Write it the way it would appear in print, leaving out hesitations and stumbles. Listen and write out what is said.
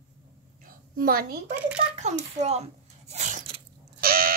Money? Where did that come from?